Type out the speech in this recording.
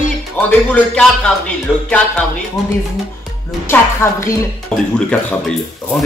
Rendez-vous le 4 avril. Le 4 avril. Rendez-vous le 4 avril. Rendez-vous le 4 avril.